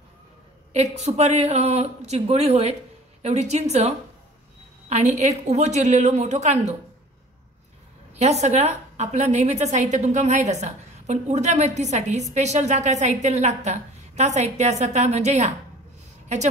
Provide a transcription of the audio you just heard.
एक सुपारी ची गोळी होयत एवढी चिंच आणि एक उभो चिरलेलो मोठो कांदो. ह्या सगळा आपला नेहमीचं साहित्य तुमका माहीत असा, पण उडदा मेथीसाठी स्पेशल जा काय साहित्य लागता ता साहित्य असा ता म्हणजे ह्याच्या.